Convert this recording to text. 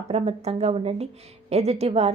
అప్రమత్తంగా ఉండండి. ఎదుటి వారు.